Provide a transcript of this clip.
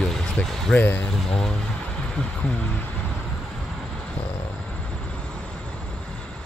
Let's make it red and orange. It's pretty cool.